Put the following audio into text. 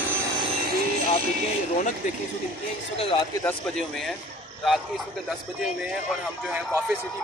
ये आप देखिए रौनक देखिए इस वक्त इतनी है। इस वक्त रात के 10 बजे हुए हैं, रात के इस वक्त 10 बजे हुए हैं और हम जो है वापस सिटी।